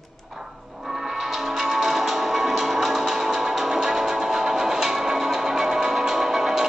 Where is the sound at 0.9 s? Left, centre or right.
Centre.